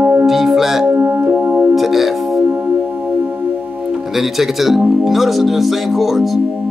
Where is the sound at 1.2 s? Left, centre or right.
Right.